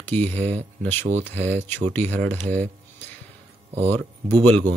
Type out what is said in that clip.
की है, नशोत है, छोटी हरड़ है और बुबल गोंद।